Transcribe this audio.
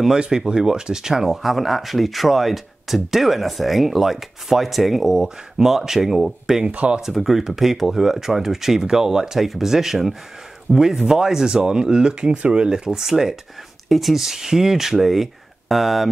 Most people who watch this channel haven't actually tried to do anything like fighting or marching or being part of a group of people who are trying to achieve a goal, like take a position, with visors on, looking through a little slit. It is hugely